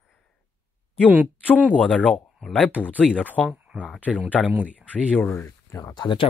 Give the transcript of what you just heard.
用中国的肉来补自己的疮，是吧？这种战略目的，实际就是啊，他的战。